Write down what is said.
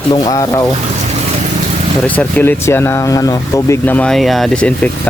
Tatlong araw. Recirculate siya ng tubig na may disinfectant.